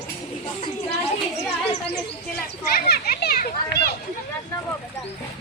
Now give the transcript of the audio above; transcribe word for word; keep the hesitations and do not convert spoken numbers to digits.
તમે શીખેલા છો.